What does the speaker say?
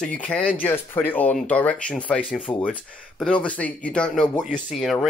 So you can just put it on direction facing forwards, but then obviously you don't know what you're seeing around.